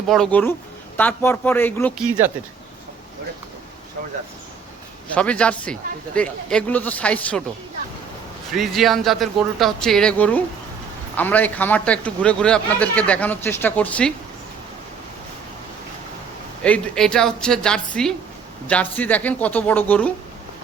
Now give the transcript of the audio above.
বড় গরু। তারপর পর এগুলো কি জাতের? সবই জার্সি। এগুলো তো সাইজ ছোট। ফ্রিজিয়ান জাতের গরুটা হচ্ছে এড়ে গরু। আমরা এই খামারটা একটু ঘুরে ঘুরে আপনাদেরকে দেখানোর চেষ্টা করছি। এটা হচ্ছে জার্সি। জার্সি দেখেন কত বড় গরু।